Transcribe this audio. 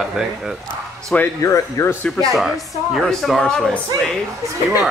Swayde, you're a superstar. Yeah, you're a star. You're a star, Swayde. Swayde. You are.